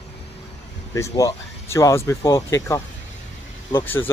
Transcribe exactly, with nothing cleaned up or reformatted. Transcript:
There's what, two hours before kickoff. Looks as